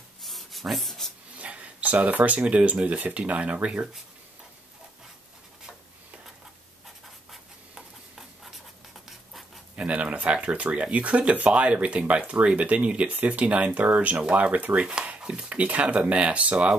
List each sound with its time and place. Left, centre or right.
0.2 s rub: centre
1.3 s a sound: right
2.4 s speech: right
9.8 s speech: right